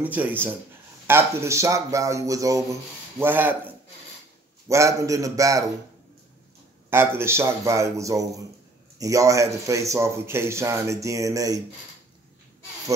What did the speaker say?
Me tell you something. After the shock value was over, what happened? What happened in the battle after the shock value was over and y'all had to face off with K-Shine and DNA for